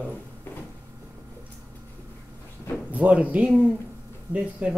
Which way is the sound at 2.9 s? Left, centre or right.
Centre.